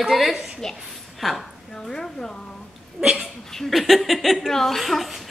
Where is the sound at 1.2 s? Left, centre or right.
Centre.